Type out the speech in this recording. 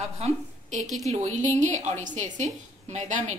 अब हम एक एक लोई लेंगे और इसे ऐसे मैदा में।